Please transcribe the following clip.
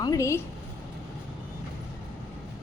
வாங்கடி.